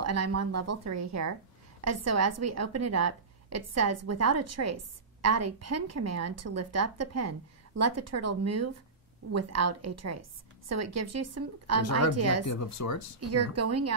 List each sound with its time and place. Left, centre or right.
0.0 s a woman's voice: right
12.4 s speech: left
13.2 s a woman's voice: right